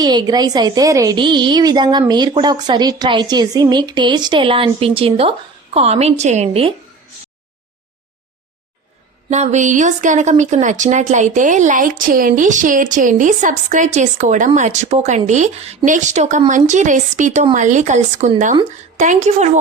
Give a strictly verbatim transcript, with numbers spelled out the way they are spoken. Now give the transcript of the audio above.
Egg rice అయితే ready. ఈ విధంగా మీరు కూడా ఒకసారి ట్రై చేసి మీకు టేస్ట్ ఎలా అనిపించిందో కామెంట్ చేయండి. నా వీడియోస్ కనుక మీకు నచ్చినట్లయితే లైక్ చేయండి, షేర్ చేయండి, సబ్స్క్రైబ్ చేసుకోవడం మర్చిపోకండి. నెక్స్ట్ ఒక మంచి రెసిపీతో మళ్ళీ కలుసుకుందాం. Thank you for.